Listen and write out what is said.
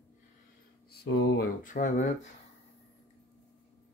So I will try that.